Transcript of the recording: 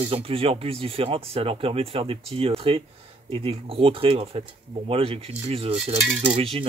Ils ont plusieurs buses différentes, ça leur permet de faire des petits traits et des gros traits en fait. Bon, moi là j'ai qu'une buse, c'est la buse d'origine.